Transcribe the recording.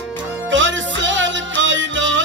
کر سیل کائنات۔